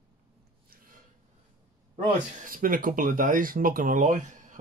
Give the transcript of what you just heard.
Right, it's been a couple of days, I'm not going to lie.